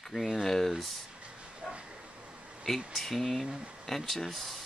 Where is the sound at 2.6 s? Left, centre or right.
Centre.